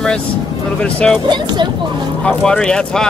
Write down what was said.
A little bit of soap. Hot water, yeah, it's hot.